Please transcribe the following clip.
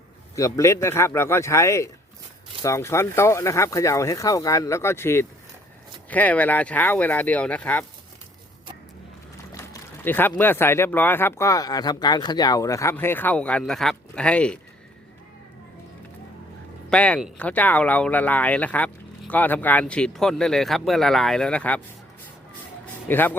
เกือบลิตรนะครับ เราก็ใช้2ช้อนโต๊ะนะครับเขย่าให้เข้ากัน แล้วก็ฉีด แค่เวลาเช้าเวลาเดียวนะครับ นี่ครับเมื่อใส่เรียบร้อยครับ ก็ทำการเขย่านะครับ ให้เข้ากันนะครับ ให้ แป้งข้าวเจ้าเราละลายนะครับ ก็ทำการฉีดพ่นได้เลยครับ เมื่อละลายแล้วนะครับ นี่ครับ